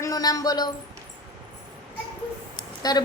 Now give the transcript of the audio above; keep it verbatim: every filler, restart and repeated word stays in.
નું નામ બોલો. તરબૂચ.